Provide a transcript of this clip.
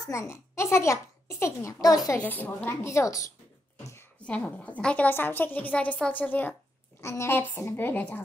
Anne. Neyse hadi yap. İstediğini yap. Doğru söylüyorsun. Olur anne. Güzel olur. Güzel olur kızım. Arkadaşlar bu şekilde güzelce salçalıyor annem. Hepsini böylece.